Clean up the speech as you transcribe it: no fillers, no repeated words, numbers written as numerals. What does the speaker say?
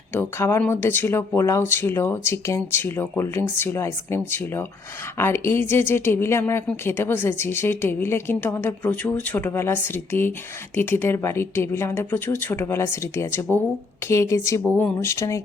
তো খাবার মধ্যে ছিল পোলাও ছিল, চিকেন ছিল, কোল্ড ড্রিঙ্কস ছিল, আইসক্রিম ছিল। আর এই যে যে টেবিলে আমরা এখন খেতে বসেছি, সেই টেবিলে কিন্তু আমাদের প্রচুর ছোটোবেলার স্মৃতি, তিথিদের বাড়ির টেবিলে আমাদের প্রচুর ছোটোবেলার স্মৃতি আছে। বহু খেয়ে গেছি, বহু অনুষ্ঠানে।